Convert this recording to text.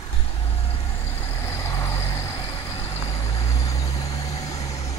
(no speech)